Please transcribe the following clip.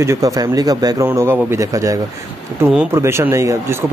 जो फैमिली का बैकग्राउंड होगा वो भी देखा जाएगा। To home probation नहीं है, जिसको।